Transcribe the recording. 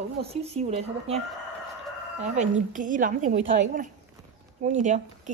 Một xíu xíu đấy thôi bác nhé. Đấy, phải nhìn kỹ lắm thì mới thấy này. Có nhìn thấy không? Kỹ.